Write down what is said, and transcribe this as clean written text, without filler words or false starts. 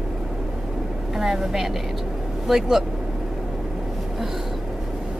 And I have a Band-Aid. Like, look. Ugh.